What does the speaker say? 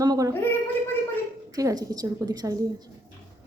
নমো করো। ঠিক আছে, কিছু প্রদীপ সাইলেই আছে।